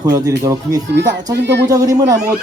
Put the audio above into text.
보여드리도록 하겠습니다. 자, 지금부터 모자 그림은 아무것도.